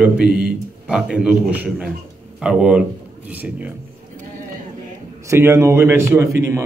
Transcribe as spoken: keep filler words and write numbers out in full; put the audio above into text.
Leur pays par un autre chemin. Parole du Seigneur. Seigneur, nous remercions infiniment.